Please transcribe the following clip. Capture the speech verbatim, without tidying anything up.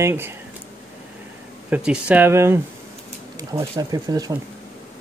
fifty-seven. How much did I pay for this one?